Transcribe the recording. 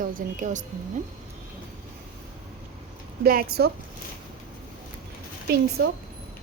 థౌజండ్కే వస్తుంది ma'am. Black soap, pink soap.